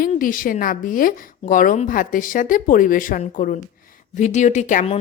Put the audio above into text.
ডিশে নাবিয়ে গরম ভাতের সাথে পরিবেশন করুন। ভিডিওটি কেমন